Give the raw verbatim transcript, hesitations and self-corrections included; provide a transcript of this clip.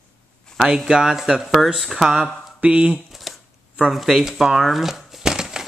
I got the first copy from Faith Farm.